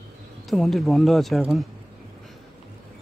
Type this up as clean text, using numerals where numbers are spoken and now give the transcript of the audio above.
তো মন্দির বন্ধ আছে এখন।